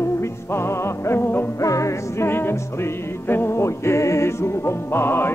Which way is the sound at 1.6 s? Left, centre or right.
Left.